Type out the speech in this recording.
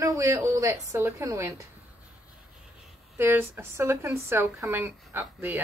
Know where all that silicone went. There's a silicone cell coming up there.